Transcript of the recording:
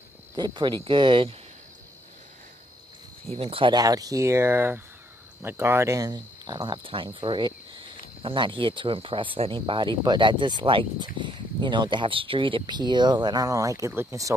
Did pretty good. Even cut out here. My garden. I don't have time for it. I'm not here to impress anybody, but I just liked, you know, to have street appeal, and I don't like it looking so